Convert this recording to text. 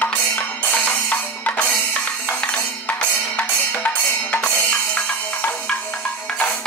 (no speech)